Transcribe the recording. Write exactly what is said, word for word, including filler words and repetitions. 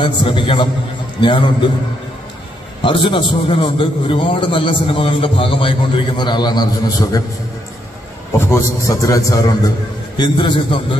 ശ്രമിക്കണം. ഞാനുണ്ട്, അർജുൻ അശോകനുണ്ട്. ഒരുപാട് നല്ല സിനിമകളുടെ ഭാഗമായിക്കൊണ്ടിരിക്കുന്ന ഒരാളാണ് അർജുൻ അശോകൻ. Of course Sathyaraj സാറുണ്ട്, ഇന്ദ്രജിത്തുണ്ട്.